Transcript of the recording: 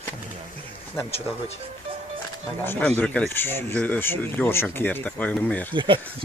Nem csoda, hogy megállnak. A rendőrök elég gyorsan kiértek, vajon miért?